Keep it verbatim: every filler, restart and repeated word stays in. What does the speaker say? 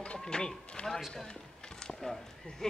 Copy me. Right.